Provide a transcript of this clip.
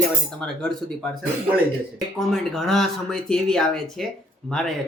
લેવાની, તમારા ઘર સુધી પાર્સલ મળી જશે. એક કોમેન્ટ ઘણા સમયથી એવી આવે છે, મારે.